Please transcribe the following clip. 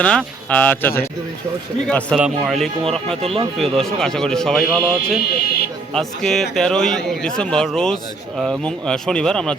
না? আচ্ছা আচ্ছা। আসসালামু আলাইকুম রহমতুল্লাহ। প্রিয় দর্শক, আশা করি সবাই ভালো আছেন। আজকে 13ই ডিসেম্বর রোজ শনিবার আমরা।